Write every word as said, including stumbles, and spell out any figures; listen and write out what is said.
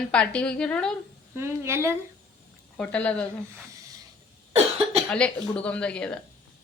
Party ಹೋಗಿ ನೋಡೋರು. ಹ್ಮ್, ಎಲ್ಲಿ? ಹೋಟೆಲ್ ಅದ ಅದು, ಅಲ್ಲೇ ಗುಡುಗಮ್ದಾಗೆ ಅದ.